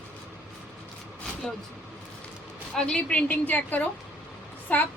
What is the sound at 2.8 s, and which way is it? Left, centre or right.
A woman's voice, centre.